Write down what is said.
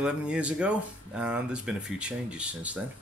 11 years ago, and there's been a few changes since then.